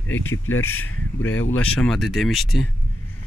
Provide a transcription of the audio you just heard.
Ekipler buraya ulaşamadı demişti.